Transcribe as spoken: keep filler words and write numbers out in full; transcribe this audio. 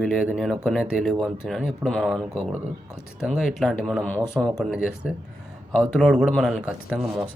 లేదు, నేను ఒక్కనే తెలివివంతుని అని ఎప్పుడు మనం అనుకోకూడదు. ఖచ్చితంగా ఇట్లాంటి మనం మోసం ఒకరిని చేస్తే అవతలోడు కూడా మనల్ని ఖచ్చితంగా మోసం.